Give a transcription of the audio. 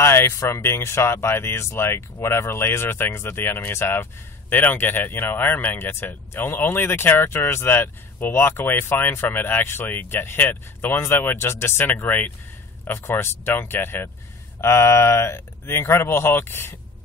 From being shot by these, like, whatever laser things that the enemies have. They don't get hit. You know, Iron Man gets hit. Only the characters that will walk away fine from it actually get hit. The ones that would just disintegrate, of course, don't get hit. The Incredible Hulk.